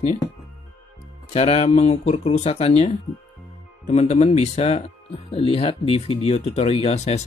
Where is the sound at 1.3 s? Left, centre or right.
Centre.